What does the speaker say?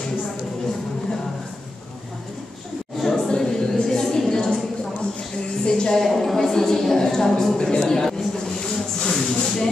Se c'è.